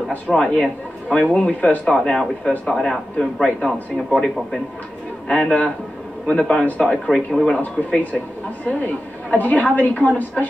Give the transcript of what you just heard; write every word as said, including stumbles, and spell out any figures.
That's right, yeah. I mean, when we first started out, we first started out doing breakdancing and body popping, and uh, when the bones started creaking, we went on to graffiti. I see. Uh, did you have any kind of special